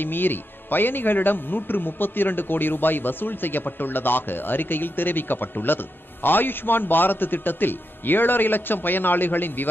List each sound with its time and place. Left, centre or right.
0.0 s a man's voice: left